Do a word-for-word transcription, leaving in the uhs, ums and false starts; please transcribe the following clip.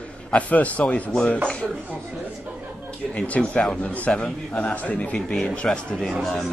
I first saw his work in two thousand seven and asked him if he'd be interested in um,